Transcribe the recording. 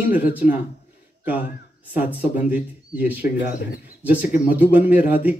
रचना का साथ संबंधित ये श्रृंगार है। जैसे कि मधुबन में राधिका।